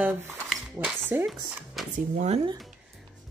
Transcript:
What, 6? Let's see, 1,